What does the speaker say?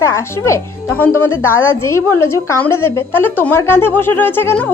আসবে, তখন তোমাদের দাদা যেই বললো যে কামড়ে দেবে, তাহলে তোমার কাঁধে বসে রয়েছে কেন?